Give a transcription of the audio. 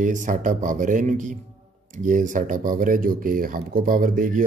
ये साटा पावर है इनकी, ये साटा पावर है जो कि हब को पावर देगी।